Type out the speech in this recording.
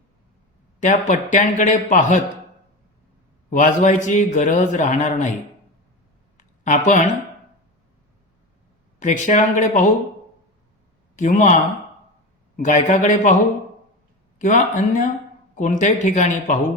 त्या पट्ट्यांकडे पाहत वाजवायची गरज राहणार नाही. आपण प्रेक्षकांकडे पाहू किंवा गायकाकडे पाहू किंवा अन्य कोणत्याही ठिकाणी पाहू.